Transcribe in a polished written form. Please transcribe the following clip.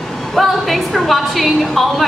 Well, thanks for watching all my